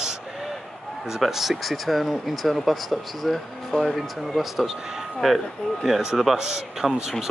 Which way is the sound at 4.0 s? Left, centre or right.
Centre.